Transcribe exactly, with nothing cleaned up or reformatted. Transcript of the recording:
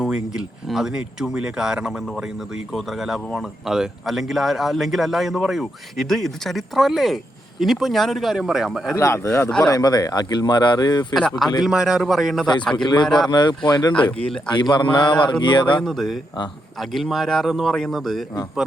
എങ്കിൽ അതിന് ഏറ്റവും വലിയ കാരണം എന്ന് പറയുന്നത് ഈ ഗോത്രകലാപമാണ്. അതെ. അല്ലെങ്കിൽ ആ- അല്ലെങ്കിൽ അല്ല എന്ന് പറയൂ. ഇത് ഇത് ചരിത്രമല്ലേ? ഇനിയിപ്പോ ഞാനൊരു കാര്യം പറയാം. അല്ല, അത് അത് പറയുമ്പോ അതെ, അഖിൽ മാരാര് ഫേസ്ബുക്കില് അല്ല, അഖിൽ മാരാർ പറയുന്നത് ഫേസ്ബുക്കിൽ പറഞ്ഞ പോയിന്റ് ഉണ്ട്. അഖിൽ ഈ പറഞ്ഞ വർഗീയത പറയുന്നത്, ആ. അഖിൽ മാരാർ എന്ന് പറയുന്നത് ഇപ്പൊ.